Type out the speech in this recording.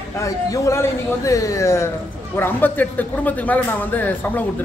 இவங்களால இன்னைக்கு வந்து ஒரு 58 குடும்பத்துக்கு மேலே நான் வந்து சம்பளம் கொடுத்துருக்கேன்.